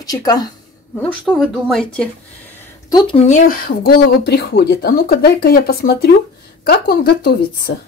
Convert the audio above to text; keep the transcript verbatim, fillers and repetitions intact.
Ну, что вы думаете? Тут мне в голову приходит. А ну-ка, дай-ка я посмотрю, как он готовится.